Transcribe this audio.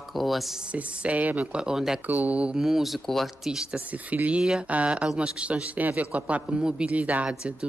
Ou a CCM, onde é que o músico, o artista se filia, algumas questões que têm a ver com a própria mobilidade.